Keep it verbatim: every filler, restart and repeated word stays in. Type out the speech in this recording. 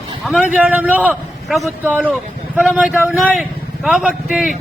అమలు చేయడంలో ప్రభుత్వాలు విఫలమైతా ఉన్నాయి. కాబట్టి.